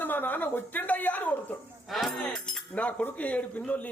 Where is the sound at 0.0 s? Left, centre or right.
Left.